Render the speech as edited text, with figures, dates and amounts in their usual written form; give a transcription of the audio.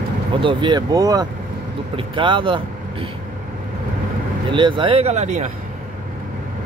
Rodovia é boa, duplicada. Beleza aí, galerinha?